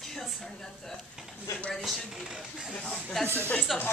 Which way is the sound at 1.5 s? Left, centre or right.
Left.